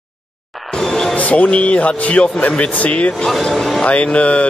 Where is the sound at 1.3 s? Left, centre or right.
Left.